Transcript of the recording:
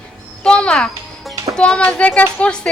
তোমা তোমা যে কাজ করছে।